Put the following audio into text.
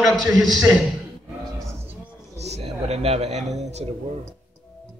Up to his sin. Sin would have never entered into the world.